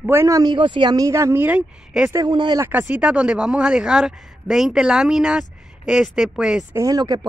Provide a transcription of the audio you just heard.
Bueno, amigos y amigas, miren, esta es una de las casitas donde vamos a dejar 20 láminas. Pues es en lo que